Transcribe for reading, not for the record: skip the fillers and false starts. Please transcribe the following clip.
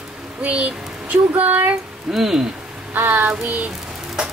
With sugar, with